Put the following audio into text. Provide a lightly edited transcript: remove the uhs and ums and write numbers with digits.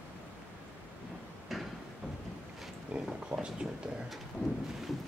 And my closet's right there.